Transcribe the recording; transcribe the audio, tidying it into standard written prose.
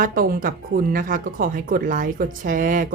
ตรงกับคุณนะคะ ก็ขอให้กดไลค์กดแชร์